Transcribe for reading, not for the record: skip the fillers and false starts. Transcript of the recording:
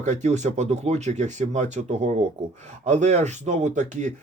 Покатився під уклончик, як 17-го року. Але ж знову таки.